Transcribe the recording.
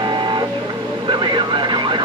Let me get back to my